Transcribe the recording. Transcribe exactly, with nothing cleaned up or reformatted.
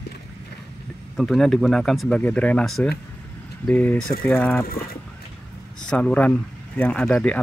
Tentunya digunakan sebagai drainase di setiap saluran yang ada di